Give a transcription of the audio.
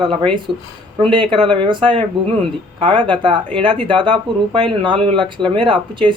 వయసు, 2 ఎకరాల వ్యవసాయ భూమి ఉంది. కాగా గత ఏడాది దాదాపు రూపాయలు 4 లక్షల మేర అప్పు చేసి.